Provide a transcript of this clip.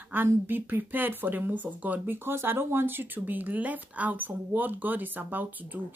and be prepared for the move of God, because I don't want you to be left out from what God is about to do.